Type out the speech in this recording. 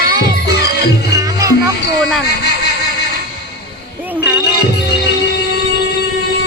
หาแม่นกอยู่นั่น วิ่งหาแม่